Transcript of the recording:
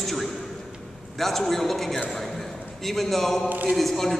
History. That's what we are looking at right now. Even though it is under